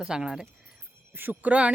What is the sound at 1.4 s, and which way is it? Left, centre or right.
Speech, right.